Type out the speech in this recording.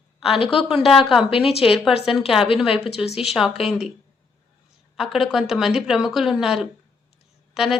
అనుకోకుండా ఆ company chairperson cabin వైపు చూసి షాక్ అయింది. అక్కడ కొంతమంది ప్రముఖులున్నారు. తన